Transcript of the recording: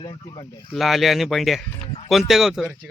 लाले आणि बंड्या. कोणत्या गावचं?